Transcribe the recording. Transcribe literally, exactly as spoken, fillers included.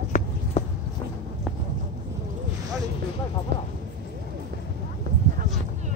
빨리 빨리 가봐라.